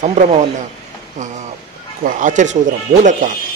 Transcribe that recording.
ಸಂಭ್ರಮವನ್ನು ಆಚರಿಸುವುದರ ಮೂಲಕ.